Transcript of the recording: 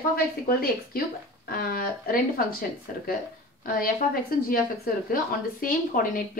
F of x equal to x cube, ரெண்டு functions இருக்கு, F of எக்ஸும் G of எக்ஸும் இருக்கு on the same coordinate.